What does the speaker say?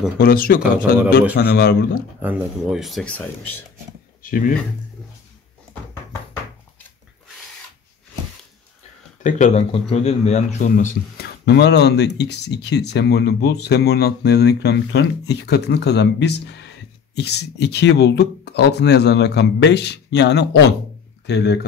Orası yok abi. Sadece 4 tane var burada. Anladım, o yüksek sayıymış. Şimdi tekrardan kontrol edelim de yanlış olmasın. Numara alanında x2 sembolünü bul. Sembolün altında yazan ikram miktarının iki katını kazan. Biz x2'yi bulduk. Altında yazan rakam 5, yani 10 TL.